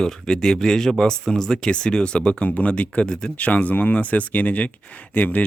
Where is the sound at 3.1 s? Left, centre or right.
Centre.